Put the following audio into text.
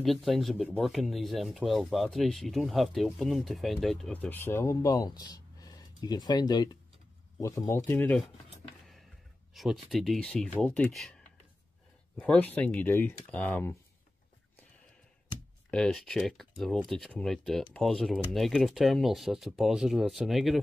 Good things about working these M12 batteries, you don't have to open them to find out if there's cell imbalance. You can find out with a multimeter, switch to DC voltage. The first thing you do is check the voltage coming out the positive and negative terminals. That's a positive, that's a negative.